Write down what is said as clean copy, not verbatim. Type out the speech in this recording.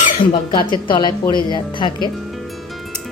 বা গাছের তলায় পড়ে থাকে।